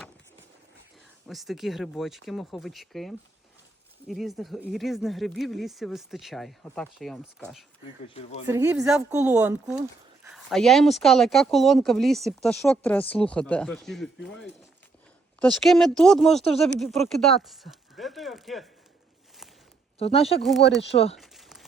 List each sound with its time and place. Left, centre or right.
1.3 s speech: centre
8.0 s speech: left
8.4 s speech: centre
20.2 s speech: centre
21.2 s a sound: centre